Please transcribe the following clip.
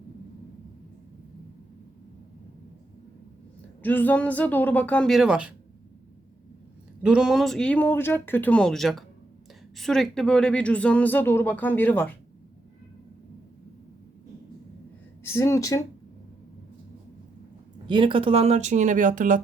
Cüzdanınıza doğru bakan biri var. Durumunuz iyi mi olacak, kötü mü olacak? Sürekli böyle bir cüzdanınıza doğru bakan biri var. Sizin için, yeni katılanlar için yine bir hatırlatma.